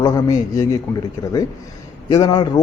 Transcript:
உலகமே இயங்கிக் கொண்டிருக்கிறது. இதனால்.